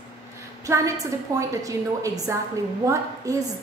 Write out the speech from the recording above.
Plan it to the point that you know exactly what is